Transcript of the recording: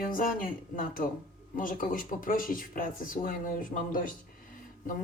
Rozwiązanie na to. Może kogoś poprosić w pracy, słuchaj, no już mam dość, no.